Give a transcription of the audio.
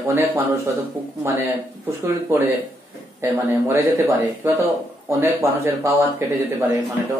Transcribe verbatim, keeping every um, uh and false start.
অনেক মানুষ হয়তো মানে পুষ্করিণী পড়ে মানে মরে যেতে পারে, কিংবা তো অনেক মানুষের পা হাত কেটে যেতে পারে, মানে।